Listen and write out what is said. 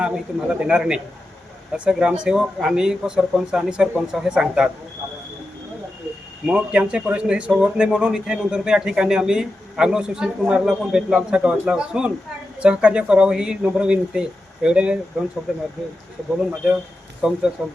आम्ही तुम्हाला देणार नाही, असं ग्रामसेवक आणि उपसरपंच आणि सरपंच हे सांगतात. मग त्यांचे प्रश्न हे सोडवत नाही म्हणून इथे नंदुरबार या ठिकाणी आम्ही आलो. सुशील कुमारला पण भेटलो, आमच्या गावातला असून सहकार्य करावं ही नम्र विनंती. एवढे दोन शब्द माझे बोलून माझ्या संप.